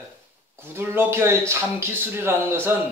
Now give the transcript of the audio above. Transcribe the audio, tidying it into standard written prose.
구들놓기의 참 기술이라는 것은.